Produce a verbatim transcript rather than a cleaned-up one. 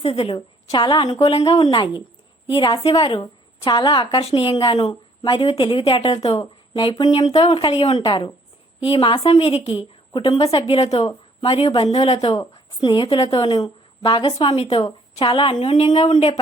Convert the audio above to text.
పరిస్థితులు చాలా అనుకూలంగా ఉన్నాయి. ఈ రాశివారు చాలా ఆకర్షణీయంగాను మరియు తెలివితేటలతో, నైపుణ్యంతో కలిగి ఉంటారు. ఈ మాసం వీరికి కుటుంబ సభ్యులతో మరియు బంధువులతో, స్నేహితులతోనూ, భాగస్వామితో చాలా అన్యోన్యంగా ఉండే.